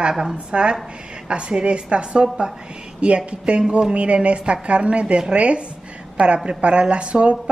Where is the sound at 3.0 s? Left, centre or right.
Right.